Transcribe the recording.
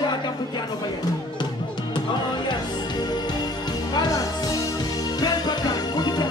Can put your hand over here. Oh yes. Balance. Pelpa Time. Put it.